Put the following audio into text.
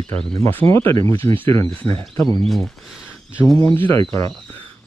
てあるんで、まあそのあたりで矛盾してるんですね。多分もう縄文時代から。